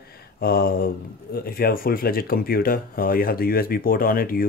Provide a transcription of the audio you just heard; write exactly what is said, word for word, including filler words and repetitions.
Uh, if you have a full-fledged computer, uh, you have the U S B port on it. You